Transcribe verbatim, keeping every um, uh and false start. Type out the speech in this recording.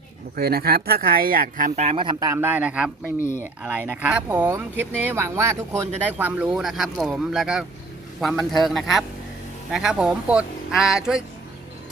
โอเคนะครับ ถ้าใครอยากทำตามก็ทำตามได้นะครับ ไม่มีอะไรนะครับครับผมคลิปนี้หวังว่าทุกคนจะได้ความรู้นะครับ ผมแล้วก็ความบันเทิงนะครับ นะครับ ผมโปรดอ่าช่วย